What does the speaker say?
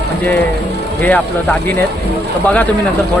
म्हणजे हे आपलं दागिने आहेत. तर बघा तुम्ही नंतर थोडं.